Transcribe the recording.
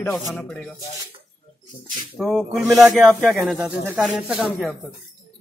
उठाना पड़ेगा। तो कुल मिला के आप क्या कहना चाहते हैं, सरकार ने अच्छा काम किया अब तक?